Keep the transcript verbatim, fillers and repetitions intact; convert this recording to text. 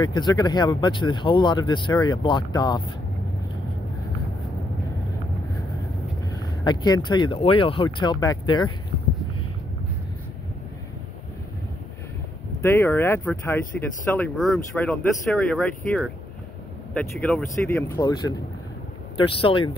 Because they're gonna have a bunch of the whole lot of this area blocked off. I can tell you the Oyo Hotel back there, they are advertising and selling rooms right on this area right here that you can oversee the implosion. They're selling.